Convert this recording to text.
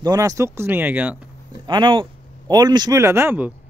Donasi 9000 ekan. Ana olmish bo'ladi, ha bu.